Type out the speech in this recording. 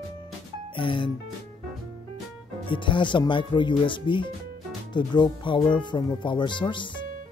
And it has a micro USB to draw power from a power source.